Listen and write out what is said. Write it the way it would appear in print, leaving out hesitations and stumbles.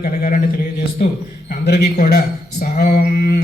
కలగాలని తెలియజేస్తూ అందరికీ కూడా సహం.